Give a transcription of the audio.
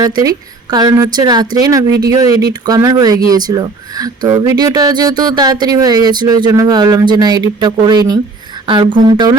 তাড়াতাড়ি, কারণ হচ্ছে রাত্রে না ভিডিও এডিট আমার হয়ে গিয়েছিল। তো ভিডিওটা যেহেতু তাড়াতাড়ি হয়ে গেছিলো, ওই জন্য ভাবলাম যে না এডিটটা করেই নিই। আর ঘুমটাও না।